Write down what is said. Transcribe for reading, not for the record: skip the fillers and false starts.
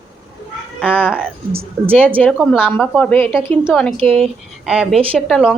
যে যেরকম লম্বা পড়বে, এটা কিন্তু অনেকে বেশি একটা লং।